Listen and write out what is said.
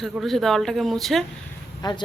করেছে দেওয়ালটাকে মুছে। আর।